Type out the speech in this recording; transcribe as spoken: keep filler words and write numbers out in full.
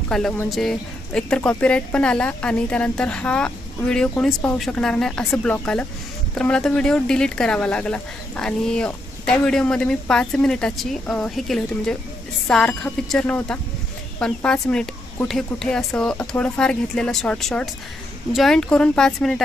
आलं, म्हणजे एकतर कॉपीराईट पण आला आणि त्यानंतर हा व्हिडिओ कोणीच पाहू शकणार नाही असं ब्लॉक आलं. तर मला तो व्हिडिओ डिलीट करावा लागला. आणि त्या व्हिडिओमध्ये मी पाच मिनिटाची हे केले होते, म्हणजे सारखा पिक्चर नव्हता पण पाच मिनिट कुठे कुठे असं थोडंफार घेतलेलं short shorts joint करून पाच मिनिट.